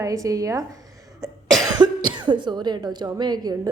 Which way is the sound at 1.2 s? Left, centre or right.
Right.